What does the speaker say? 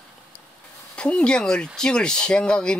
풍경을 찍을 생각이.